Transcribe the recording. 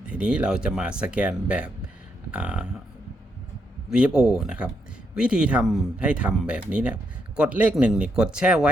ทีนี้เราจะมาสแกนแบบVFO นะครับ วิธีทำให้ทำแบบนี้เนี่ยกดเลข1นี่กดแช่ไว้